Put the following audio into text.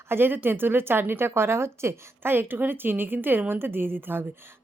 আর যেহেতু তেঁতুলের চাটনিটা করা হচ্ছে, তাই একটুখানি চিনি কিন্তু এর মধ্যে দিয়ে দিতে হবে।